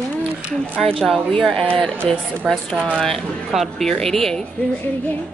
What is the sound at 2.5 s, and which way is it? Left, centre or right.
A woman's voice, centre.